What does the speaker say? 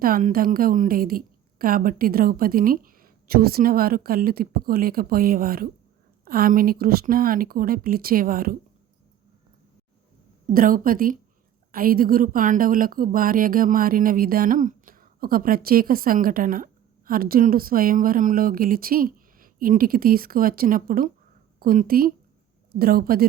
అందంగా ఉండేది కాబట్టి ద్రౌపదిని చూసిన వారు కళ్ళు తిప్పుకోలేకపోయేవారు. ఆమెని కృష్ణ అని కూడా పిలిచేవారు. ద్రౌపది ఐదుగురు పాండవులకు భార్యగా మారిన విధానం ఒక ప్రత్యేక సంఘటన. అర్జునుడు స్వయంవరంలో గెలిచి ఇంటికి తీసుకువచ్చినప్పుడు కుంతి ద్రౌపది.